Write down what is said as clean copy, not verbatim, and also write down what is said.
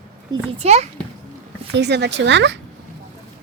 Widzicie? Już zobaczyłam?